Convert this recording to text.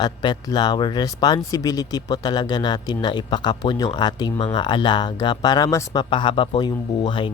At pet lover, responsibility po talaga natin na ipakapon yung ating mga alaga para mas mapahaba po yung buhay.